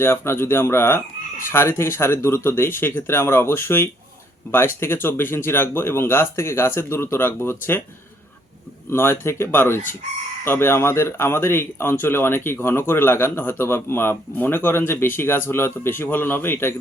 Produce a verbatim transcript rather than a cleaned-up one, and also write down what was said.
যে আপনার যদি আমরা সারি থেকে সারির দূরত্ব দিই, সেক্ষেত্রে আমরা অবশ্যই বাইশ থেকে চব্বিশ ইঞ্চি রাখবো এবং গাছ থেকে গাছের দূরত্ব রাখবো হচ্ছে নয় থেকে বারো ইঞ্চি। তবে আমাদের আমাদের এই অঞ্চলে অনেকেই ঘন করে লাগান, হয়তো বা মনে করেন যে বেশি গাছ হলে হয়তো বেশি ফলন হবে, এটা।